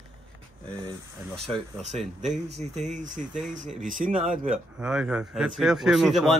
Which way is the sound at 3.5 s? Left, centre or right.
Right.